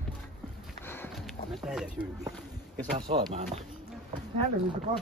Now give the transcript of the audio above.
Kesä soimaan.